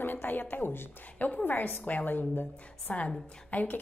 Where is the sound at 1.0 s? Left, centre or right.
Left.